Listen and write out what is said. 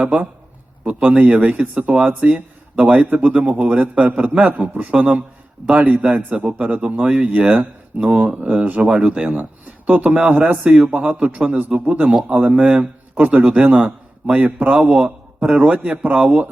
Бо то не є вихід з ситуації. Давайте будемо говорити тепер предметно, про що нам далі йдеться, бо передо мною є, ну, жива людина. Тобто ми агресією багато чого не здобудемо, але кожна людина має право, природнє право.